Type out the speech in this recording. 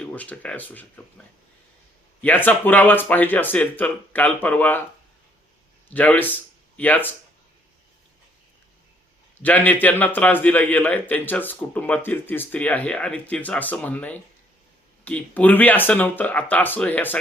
गोष्ट काय असू शकत नाही. याचा पुरावाच पाहिजे असेल तर काल परवा ज्यावेळेस याच ज्या नेत्यांना त्रास दिला गेलाय त्यांच्याच कुटुंबातील ती स्त्री आहे आणि तिचं असं म्हणणं आहे की पूर्वी असं नव्हतं, आता असं ह्या.